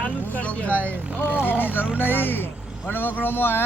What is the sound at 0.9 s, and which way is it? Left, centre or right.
Speech, right.